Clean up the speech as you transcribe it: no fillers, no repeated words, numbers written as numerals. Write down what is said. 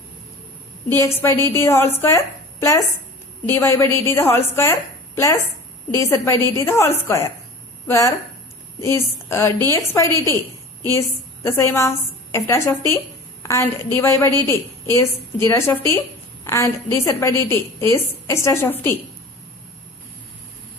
Dx by dt the whole square plus dy by dt the whole square plus dz by dt the whole square, where is dx by dt is the same as f dash of t and dy by dt is g dash of t and dz by dt is h dash of t.